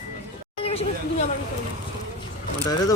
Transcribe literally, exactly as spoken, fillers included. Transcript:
তুমি আমার। এটা তো।